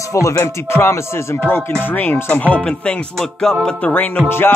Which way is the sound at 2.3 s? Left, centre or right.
Left.